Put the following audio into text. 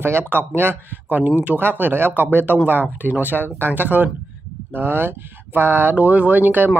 Phải ép cọc nhá. Còn những chỗ khác có thể là ép cọc bê tông vào thì nó sẽ càng chắc hơn. Đấy. Và đối với những cái.